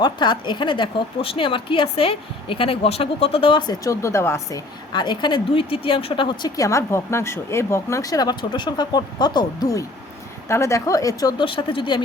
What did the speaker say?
অর্থাৎ এখানে দেখো প্রশ্নে আমার কি আছে, এখানে গসাগু কত দেওয়া আছে, 14 দেওয়া আছে, আর এখানে 2/3টা হচ্ছে কি আমার ভগ্নাংশ। এই ভগ্নাংশের আবার ছোট সংখ্যা কত, 2। তাহলে দেখো এই 14-র সাথে যদি আমি